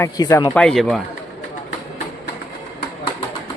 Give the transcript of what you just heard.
खिसामा पाहिजे बा.